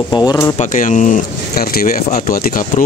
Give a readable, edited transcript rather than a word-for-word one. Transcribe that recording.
Power pakai yang RDW FA23 Pro.